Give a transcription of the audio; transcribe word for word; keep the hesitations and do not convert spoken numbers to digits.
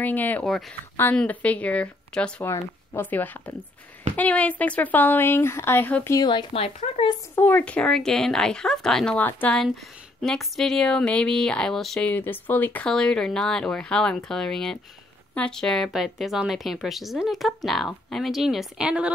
It or on the figure dress form. We'll see what happens. Anyways, thanks for following. I hope you like my progress for Carrigan. I have gotten a lot done. Next video, maybe I will show you this fully colored or not, or how I'm coloring it. Not sure, but there's all my paintbrushes in a cup now. I'm a genius and a little